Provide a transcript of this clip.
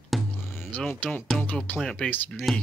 Don't go plant-based vegan.